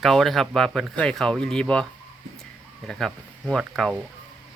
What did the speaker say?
เก่านะครับ ว่าเพิ่นเคยเข้าอีหลีบ่ นี่แหละครับ งวดเก่า